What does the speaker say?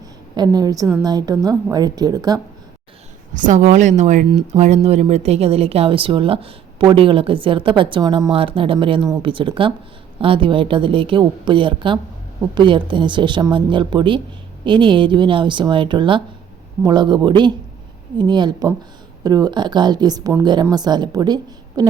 എണ്ണ ഒഴിച്ച് നന്നായിട്ടൊന്ന് വഴറ്റിയെടുക്കാം. സവാള ഒന്ന് വഴന്ന് വരുമ്പോഴത്തേക്ക് അതിലേക്ക് ആവശ്യമുള്ള പൊടികളൊക്കെ ചേർത്ത് പച്ചമണം മാറുന്ന ഇടം വരെ ഒന്ന് മൂപ്പിച്ചെടുക്കാം. ആദ്യമായിട്ട് അതിലേക്ക് ഉപ്പ് ചേർക്കാം. ഉപ്പ് ചേർത്തതിന് ശേഷം മഞ്ഞൾപ്പൊടി, ഇനി എരിവിനാവശ്യമായിട്ടുള്ള മുളക് പൊടി, ഇനി അല്പം ഒരു 1/4 ടീസ്പൂൺ ഗരം മസാലപ്പൊടി, പിന്നെ.